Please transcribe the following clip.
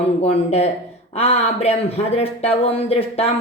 കൊണ്ട് ആ ബ്രഹ്മദൃഷ്ടവും ദൃഷ്ടം.